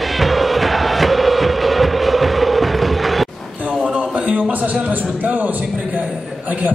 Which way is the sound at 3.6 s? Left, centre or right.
Right.